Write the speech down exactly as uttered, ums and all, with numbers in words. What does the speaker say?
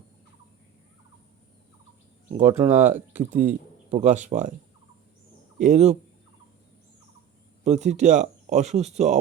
ঘটনাকৃতি প্রকাশ পায়। এরূপ প্রতিটা অসুস্থ।